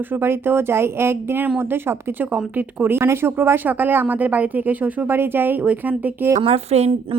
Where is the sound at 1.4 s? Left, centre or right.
Right.